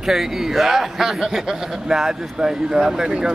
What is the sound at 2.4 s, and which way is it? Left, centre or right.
Speech, right.